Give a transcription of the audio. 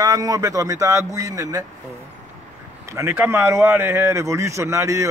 Ng'ombe twamĩtaga ngui nene. Na nĩ Kamaru warehe revolutionary.